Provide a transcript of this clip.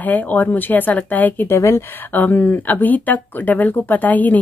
है। और मुझे ऐसा लगता है कि डेविल अभी तक डेविल को पता ही नहीं।